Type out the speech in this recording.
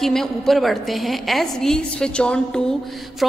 में ऊपर बढ़ते हैं, as we switch on to from